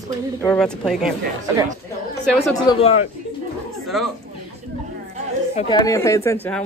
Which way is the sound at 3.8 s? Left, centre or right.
Centre.